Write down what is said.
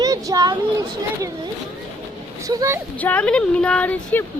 Caminin içine girdik. Şurada caminin minaresi yapılıyor.